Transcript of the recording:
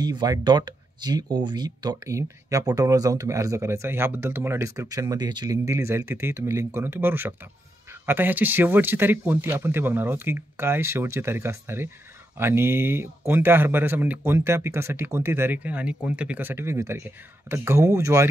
gov.in या पोर्टलवर जाऊन तुम्ही अर्ज करायचा. ह्याबद्दल तुम्हाला डिस्क्रिप्शनमध्ये ह्याची लिंक दिली जाईल, तिथेही तुम्ही लिंक करून ते भरू शकता. आता ह्याची शेवटची तारीख कोणती आपण ते बघणार आहोत की काय शेवटची तारीख असणार आहे आणि कोणत्या हरभऱ्याचं म्हणजे कोणत्या पिकासाठी कोणती तारीख आहे आणि कोणत्या पिकासाठी वेगळी तारीख आहे. आता गहू, ज्वारी.